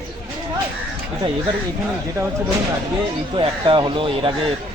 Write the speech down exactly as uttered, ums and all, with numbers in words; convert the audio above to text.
এটা এবার এখানে যেটা হচ্ছে, ধরুন আজকে এই তো একটা হলো, এর আগে।